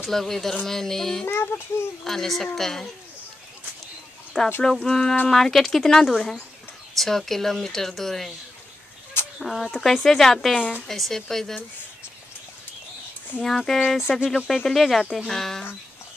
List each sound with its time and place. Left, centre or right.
0.1 s speech: centre
1.2 s a child's voice: left
2.0 s speech: centre
4.6 s speech: centre
9.4 s speech: centre
13.5 s speech: centre